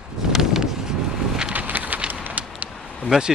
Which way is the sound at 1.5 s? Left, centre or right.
Right.